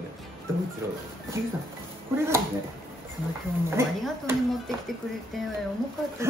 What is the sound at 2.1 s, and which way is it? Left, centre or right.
Speech, centre.